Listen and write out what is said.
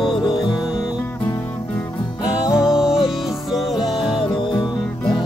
青い空の。